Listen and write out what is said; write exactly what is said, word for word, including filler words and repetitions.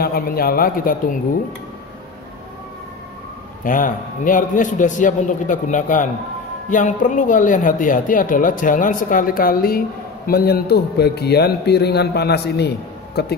Akan menyala, kita tunggu. Nah, ini artinya sudah siap untuk kita gunakan. Yang perlu kalian hati-hati adalah jangan sekali-kali menyentuh bagian piringan panas ini. Ketika